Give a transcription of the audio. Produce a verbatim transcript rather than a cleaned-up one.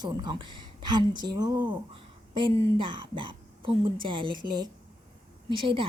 สูรของทันจิโร่เป็นดาบแบบพวงกุญแจเล็กๆ ไม่ใช่ดาบ